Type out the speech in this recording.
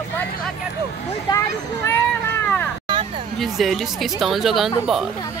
Cuidado com ela! Diz eles que estão jogando bola.